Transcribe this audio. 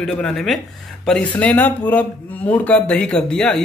Video बनाने में, पर इसने ना पूरा मूड का दही कर दिया।